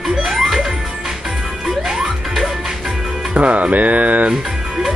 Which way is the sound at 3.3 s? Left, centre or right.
Right.